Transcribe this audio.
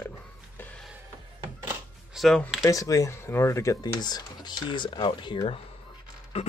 So basically, in order to get these keys out here,